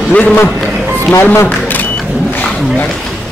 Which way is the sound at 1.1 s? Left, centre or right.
Left.